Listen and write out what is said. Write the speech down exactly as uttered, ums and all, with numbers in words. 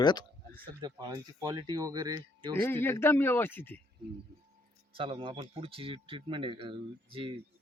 आणि सध्या फळांची क्वालिटी वगैरे व्यवस्थित आहे? हे एकदम व्यवस्थित आहे. हम्म, हम्म. चला मग आपण पुढची ट्रीटमेंट आहे अं, जी.